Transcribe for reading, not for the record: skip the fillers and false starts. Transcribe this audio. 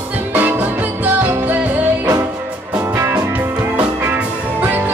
Make up a dull day.